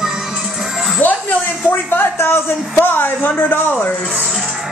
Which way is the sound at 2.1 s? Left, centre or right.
Left.